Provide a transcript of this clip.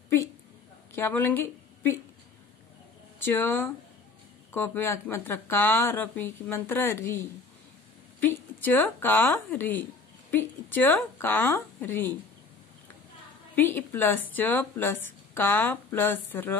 P. क्या बोलेंगे? P. च क पे आ की मात्रा का, र पी की मात्रा री, पी च का री, पी च का री। पी प्लस च प्लस का प्लस र।